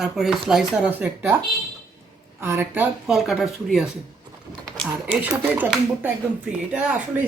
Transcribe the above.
তারপরে স্লাইসার আছে একটা, আর একটা ফল কাটার ছুরি আছে। আর এর সাথে চপিং বোর্ডটা একদম ফ্রি। এটা আসলে।